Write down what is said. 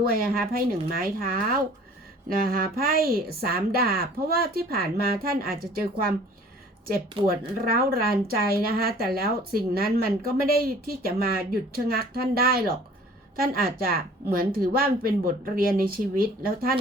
ด้วยนะคะไพ่หนึ่งไม้เท้า นะคะไพ่สามดาบ เพราะว่าที่ผ่านมาท่านอาจจะเจอความ เจ็บปวดร้าวรานใจนะคะแต่แล้วสิ่งนั้นมันก็ไม่ได้ที่จะมาหยุดชะงักท่านได้หรอก ท่านอาจจะเหมือนถือว่ามันเป็นบทเรียนในชีวิตแล้วท่าน